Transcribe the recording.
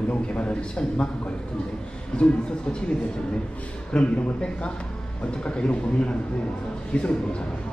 이런 거 개발하려면 시간이 이만큼 걸릴 텐데 이 정도 리소스가 투입이 될 텐데 그럼 이런 걸 뺄까? 어떡할까? 이런 고민을 하는데 기술을 모르잖아.